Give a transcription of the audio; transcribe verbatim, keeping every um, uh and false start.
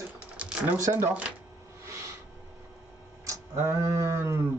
No send off. And.